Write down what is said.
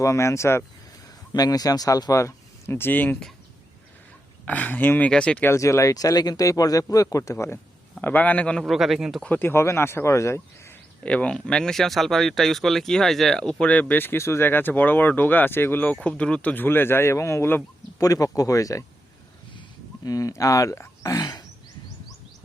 বা ম্যানসার, magnesium sulphur, zinc, humic acid, ক্যালসিওলাইট চাইলে কিন্তু এই পর্যায়ে প্রয়োগ করতে পারেন। আর বাগানে কোনো প্রকারে কিন্তু ক্ষতি হবে না আশা করা যায়। এবং ম্যাগনেসিয়াম সালফারটা ইউজ করলে কি হয় যে উপরে বেশ কিছু জায়গা আছে বড় বড় ডোগা আছে, এগুলো খুব দ্রুত ঝুলে যায় এবং ওগুলো পরিপক্ক হয়ে যায়। আর।